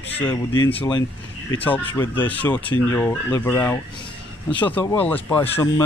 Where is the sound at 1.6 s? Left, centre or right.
Centre.